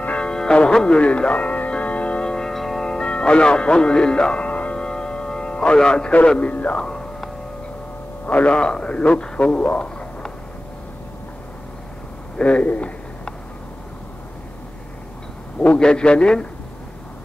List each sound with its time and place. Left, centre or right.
0.0 s music: centre
6.8 s music: centre
8.3 s a man's voice: left
12.4 s a sound: left
15.8 s a man's voice: centre